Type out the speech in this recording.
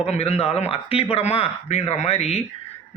பக்கம் இருந்தாலும் அட்லி படமா அப்படின்ற மாதிரி.